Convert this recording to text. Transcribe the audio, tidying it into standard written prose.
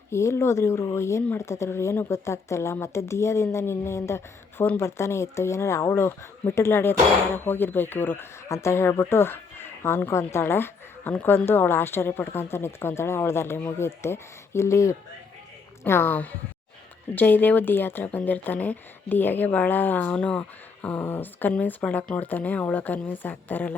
ಎಲ್ಲೋದ್ರು ಇವರು, ಏನು ಮಾಡ್ತಾಯಿದ್ರು ಇವರು, ಏನೂ ಗೊತ್ತಾಗ್ತಾಯಿಲ್ಲ. ಮತ್ತು ದಿಯಾದಿಂದ ನಿನ್ನೆಯಿಂದ ಫೋನ್ ಬರ್ತಾನೆ ಇತ್ತು, ಏನಾರು ಅವಳು ಮಿಟುಗ್ಲಾಡಿ ಹತ್ರ ಏನಾರು ಹೋಗಿರ್ಬೇಕು ಇವರು ಅಂತ ಹೇಳ್ಬಿಟ್ಟು ಅನ್ಕೊತಾಳೆ. ಅನ್ಕೊಂಡು ಅವಳು ಆಶ್ಚರ್ಯ ಪಟ್ಕೊತ ನಿಂತ್ಕೊತಾಳೆ. ಅವಳ್ದಲ್ಲಿ ಮುಗಿಯುತ್ತೆ. ಇಲ್ಲಿ ಜಯದೇವ್ ದಿಯಾ ಹತ್ರ ಬಂದಿರ್ತಾನೆ. ದಿಯಾಗೆ ಭಾಳ ಅವನು ಕನ್ವಿನ್ಸ್ ಮಾಡೋಕೆ ನೋಡ್ತಾನೆ, ಅವಳು ಕನ್ವಿನ್ಸ್ ಆಗ್ತಾರಲ್ಲ.